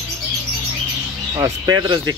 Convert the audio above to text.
As pedras de